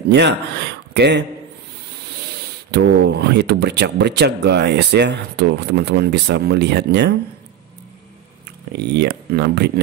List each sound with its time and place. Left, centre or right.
0.1 s speech: right
2.7 s speech: right
8.7 s speech: right